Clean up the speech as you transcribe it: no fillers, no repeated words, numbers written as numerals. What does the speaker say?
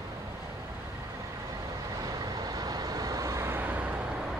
(no speech)